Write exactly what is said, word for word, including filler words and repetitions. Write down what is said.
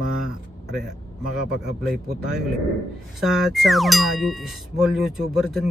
Ma makapag-apply po tayo ulit. Sa, sa mga small YouTuber dyan.